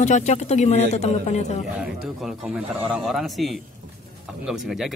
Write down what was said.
Cocok itu gimana tuh tanggapannya tuh? Ya itu kalau komentar orang-orang sih aku nggak bisa ngejaga.